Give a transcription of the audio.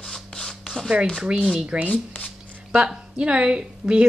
It's not very greeny green, but you know, really